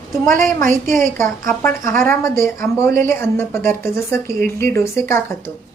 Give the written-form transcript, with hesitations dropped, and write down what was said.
तुम्हाला हे माहिती आहे का, आपण आहारामध्ये आंबवलेले अन्नपदार्थ जसं की इडली, डोसे का खातो?